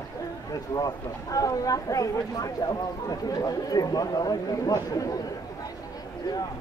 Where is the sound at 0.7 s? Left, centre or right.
Left.